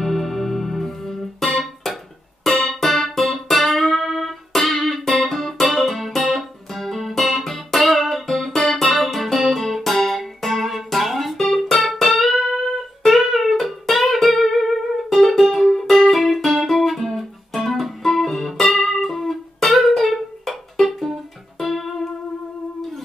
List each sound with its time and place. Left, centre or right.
0.0 s music: centre
2.5 s music: centre
2.8 s music: centre
4.0 s music: centre
4.3 s music: centre
16.2 s music: centre